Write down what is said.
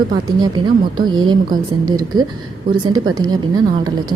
பார்த்தீங்க அப்படின்னா மொத்தம் 7.75 சென்ட் இருக்குது. ஒரு சென்ட் பார்த்தீங்க அப்படின்னா 4.5 லட்சம்.